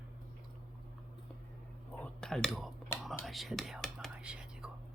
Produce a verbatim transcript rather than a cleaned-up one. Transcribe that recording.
어, 딸도 엄마가 있어야 돼요. 엄마가 있어야 되고.